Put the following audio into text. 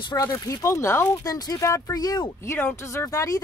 For other people? No? Then too bad for you. You don't deserve that either.